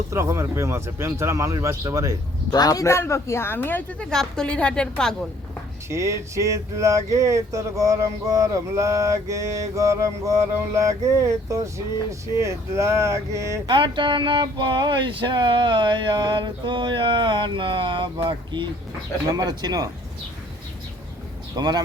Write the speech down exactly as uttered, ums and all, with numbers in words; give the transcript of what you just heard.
বহুত রকমের প্রেম আছে, প্রেম ছাড়া মানুষ বাঁচতে পারে? আমি তো আপনি জানবো কি, আমি হচ্ছে যে গাবতলির হাটের পাগল। শীত শীত লাগে তোর গরম গরম লাগে, গরম গরম লাগে তোর শীত শীত লাগে। আটানা পয়সা আর তো আনা বাকি। তুমি আমার চিনো? তোমার।